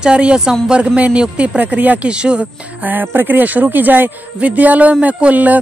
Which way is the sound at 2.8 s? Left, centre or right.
Right.